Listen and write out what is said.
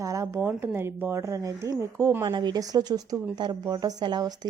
చాలా బాగుంటుందండి బార్డర్ అనేది. మీకు మన వీడియోస్లో చూస్తూ ఉంటారు బార్డర్స్ ఎలా వస్తాయి.